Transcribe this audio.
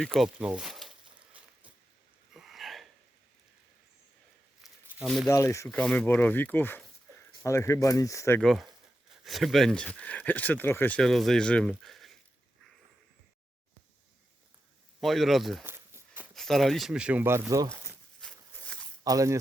I kopnął. A my dalej szukamy borowików, ale chyba nic z tego nie będzie. Jeszcze trochę się rozejrzymy. Moi drodzy, staraliśmy się bardzo, ale